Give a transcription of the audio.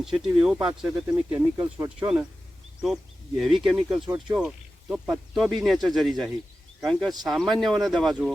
Sensitive એવો પાક છે કે તમે કેમિકલ છોટશો ને તો, હેવી કેમિકલ છોટશો તો પત્તો બી નેચે જરી જાય, કારણ કે સામાન્યઓને દવા જુઓ.